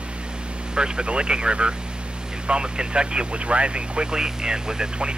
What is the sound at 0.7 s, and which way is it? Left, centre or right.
Speech, right.